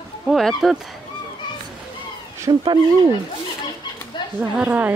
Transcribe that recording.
Ой, а тут шимпанзе загорает.